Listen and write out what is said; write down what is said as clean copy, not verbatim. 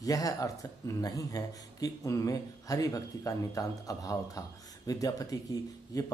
यह अर्थ नहीं है कि उनमें हरि भक्ति का नितांत अभाव था। विद्यापति की ये।